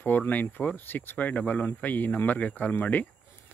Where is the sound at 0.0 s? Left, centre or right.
Left.